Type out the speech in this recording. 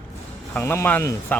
ถังน้ำมัน